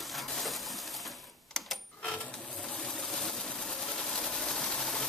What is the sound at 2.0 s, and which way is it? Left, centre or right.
Cash register, centre.